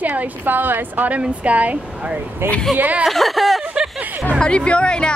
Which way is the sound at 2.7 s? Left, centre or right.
Right.